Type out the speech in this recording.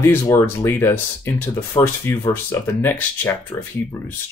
These words lead us into the first few verses of the next chapter of Hebrews,